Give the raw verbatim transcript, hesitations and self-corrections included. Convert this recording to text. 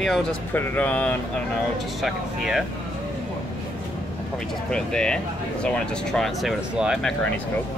I'll just put it on, I don't know, I'll just chuck it here. I'll probably just put it there, because I want to just try and see what it's like. Macaroni's cool.